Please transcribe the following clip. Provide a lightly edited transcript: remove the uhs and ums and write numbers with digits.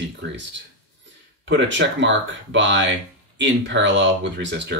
Decreased. Put a check mark by in parallel with resistor.